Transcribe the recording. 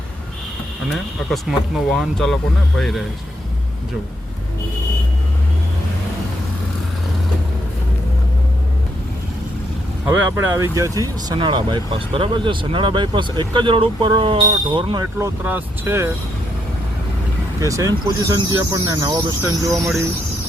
અને અકસ્માતનો વાહન ચાલકોને ભય રહે છે. જુઓ, હવે આપણે આવી ગયા છીએ સનાળા બાયપાસ, બરાબર છે. સનાળા બાયપાસ એક જ રોડ ઉપર ઢોરનો એટલો ત્રાસ છે કે સેમ પોઝિશન જે આપણને નવા બસ સ્ટેન્ડ જોવા મળી.